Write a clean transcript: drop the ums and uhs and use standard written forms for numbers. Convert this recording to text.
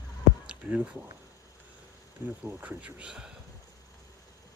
Beautiful, beautiful little creatures.